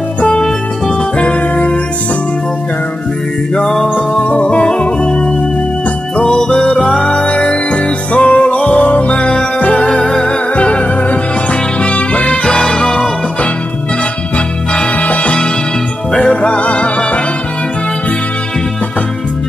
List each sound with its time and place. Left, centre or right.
1.1 s music: left
3.5 s music: left
6.7 s music: left
9.8 s music: left
10.2 s music: left
12.7 s music: left
14.7 s music: left
15.0 s music: left
16.2 s music: left